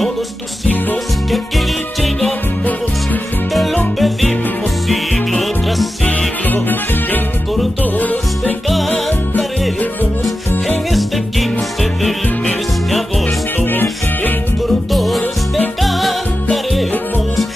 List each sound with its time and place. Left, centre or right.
4.0 s music: centre
6.0 s music: left
8.6 s music: centre
10.9 s music: centre
13.7 s music: left
14.7 s music: centre